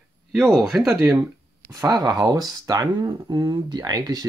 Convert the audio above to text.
Jo, hinter dem Fahrerhaus dann die eigentliche